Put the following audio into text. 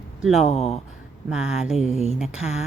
หล่อมาเลยนะคะ